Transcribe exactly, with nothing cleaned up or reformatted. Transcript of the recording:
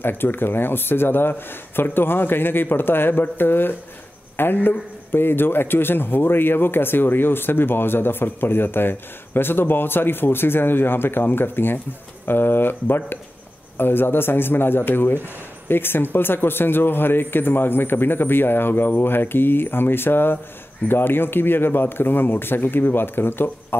Actuate कर रहे हैं उससे ज़्यादा फ़र्क तो हाँ कहीं ना कहीं पड़ता है, बट एंड पे जो एक्चुएशन हो रही है वो कैसे हो रही है उससे भी बहुत ज़्यादा फ़र्क पड़ जाता है। वैसे तो बहुत सारी फोर्सेस हैं जो यहाँ पे काम करती हैं, बट ज़्यादा साइंस में ना जाते हुए एक सिंपल सा क्वेश्चन जो हर एक के दिमाग में कभी ना कभी आया होगा वो है कि हमेशा गाड़ियों की भी अगर बात करूँ, मैं मोटरसाइकिल की भी बात करूँ तो।